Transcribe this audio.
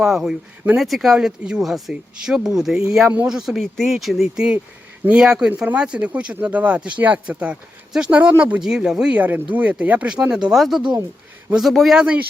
Увагою. Мене цікавлять югаси, що буде, і я можу собі йти чи не йти. Ніякої інформації не хочуть надавати. Ж як це так? Це ж народна будівля, ви її орендуєте. Я прийшла не до вас додому. Ви зобов'язані.